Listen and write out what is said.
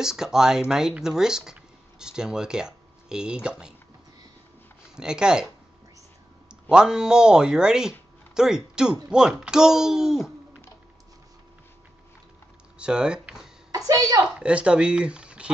Risk. I made the risk. Just didn't work out. He got me. Okay. One more. You ready? 3, 2, 1, go! So, I see you. S W.